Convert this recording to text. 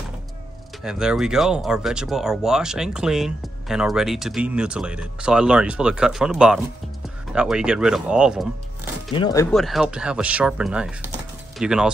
And there we go. Our vegetables are washed and clean and are ready to be mutilated. So I learned you're supposed to cut from the bottom. That way you get rid of all of them. You know, it would help to have a sharper knife. You can also